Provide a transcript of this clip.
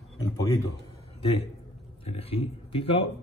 Un poquito de perejil picado.